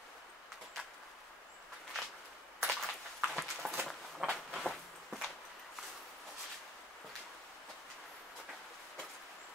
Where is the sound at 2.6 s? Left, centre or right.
Centre.